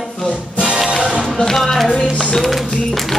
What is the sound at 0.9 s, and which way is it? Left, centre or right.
Music, right.